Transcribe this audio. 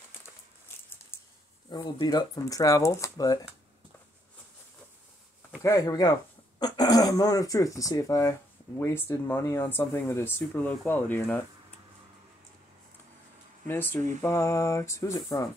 They're a little beat up from travel, but okay, here we go. Moment of truth to see if I wasted money on something that is super low quality or not. Mystery box. Who's it from?